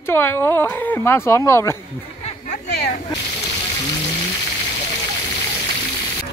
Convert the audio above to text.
จ้อยโอ้ยมาสองรอบเลย หมดแล้ว